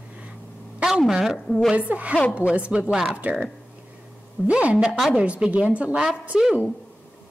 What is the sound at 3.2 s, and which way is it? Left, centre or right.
Speech, centre.